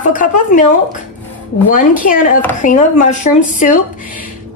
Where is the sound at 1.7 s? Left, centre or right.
Left.